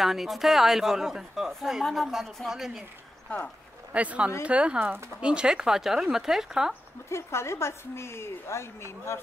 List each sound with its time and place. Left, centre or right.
0.0 s a woman's voice: centre
3.9 s speech: right
5.2 s speech: centre
7.1 s a woman's voice: left